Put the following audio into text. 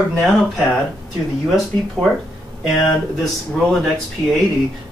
NanoPad through the USB port and this Roland XP-80.